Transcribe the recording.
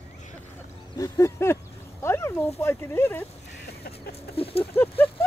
I don't know if I can hit it.